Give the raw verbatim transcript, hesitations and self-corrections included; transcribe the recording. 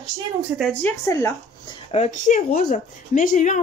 Donc c'est-à-dire celle-là, euh, qui est rose, mais j'ai eu un